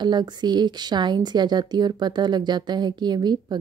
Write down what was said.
अलग सी एक शाइन सी आ जाती है और पता लग जाता है कि अभी पक।